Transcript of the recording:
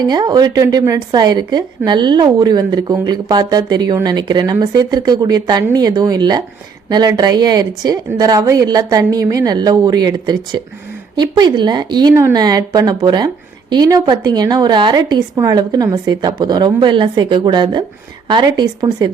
ஒரு 20 மினிட்ஸ் ஆயிருக்கு. நல்லா ஊறி வந்திருக்கு. உங்களுக்கு பார்த்தா தெரியும்னு நினைக்கிறேன். நம்ம சேர்த்துருக்கக்கூடிய தண்ணி எதுவும் இல்லை, நல்லா ட்ரை ஆயிருச்சு. இந்த ரவை எல்லா தண்ணியுமே நல்லா ஊறி எடுத்துருச்சு. இப்போ இதில் ஈனோ நான் ஆட் பண்ண போகிறேன். ஈனோ பார்த்தீங்கன்னா ஒரு அரை டீஸ்பூன் அளவுக்கு நம்ம சேர்த்தா போதும். ரொம்ப எல்லாம் சேர்க்கக்கூடாது. அரை டீஸ்பூன் சேர்த்தா.